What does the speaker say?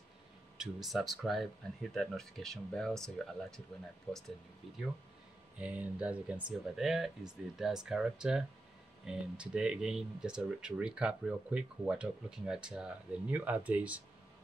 To subscribe and hit that notification bell so you're alerted when I post a new video. And as you can see over there is the Daz character. And today again, just to recap real quick, we're looking at the new update.